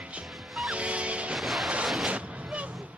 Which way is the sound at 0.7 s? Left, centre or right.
Right.